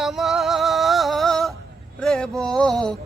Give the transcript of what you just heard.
রে বো।